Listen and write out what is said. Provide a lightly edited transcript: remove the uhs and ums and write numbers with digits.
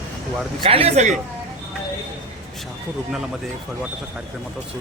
वाढदिवसानिमित्त शहापूर रुग्णालयामध्ये फळवाटाचा कार्यक्रम आता सुरू.